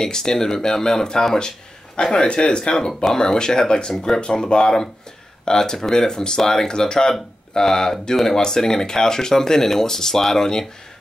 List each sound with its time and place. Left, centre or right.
0.0 s speech: left
2.0 s speech: left
3.0 s speech: centre